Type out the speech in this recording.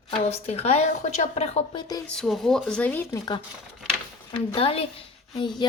Але встигає хоча б прихопити свого завітника. Далі я.